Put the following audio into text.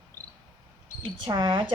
อิจฉา